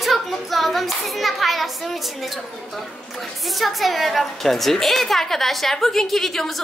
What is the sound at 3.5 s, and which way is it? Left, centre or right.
A woman's voice, centre.